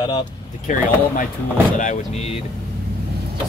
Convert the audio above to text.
Up to carry all of my tools that I would need.